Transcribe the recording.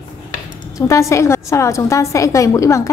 Sau đó chúng ta sẽ gầy mũi bằng cách.